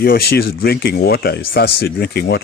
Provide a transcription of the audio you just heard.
He or she is drinking water, is thirsty, drinking water.